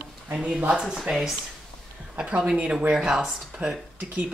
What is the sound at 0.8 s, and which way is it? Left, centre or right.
Speech, centre.